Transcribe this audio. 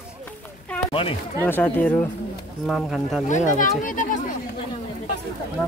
ल साथीहरू, माम खान थाल्यो अब चाहिँ।